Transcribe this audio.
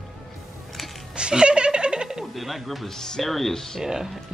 Ooh, that grip is serious. Yeah.